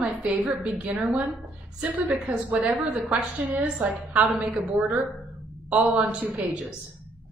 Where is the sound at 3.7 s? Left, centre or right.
Centre.